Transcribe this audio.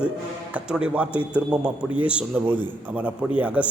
கர்த்தருடைய வார்த்தையை திரும்பவும் அப்படியே சொன்னபோது அவன் அப்படியே.